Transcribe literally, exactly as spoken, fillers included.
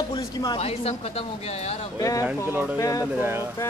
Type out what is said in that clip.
Police की माँ की भाई सब खत्म हो गया यार अब। बहन के लौड़े अंदर ले जाएगा।